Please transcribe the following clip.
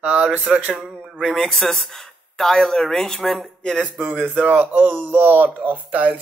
Resurrection Remix's tile arrangement, it is bogus. There are a lot of tiles.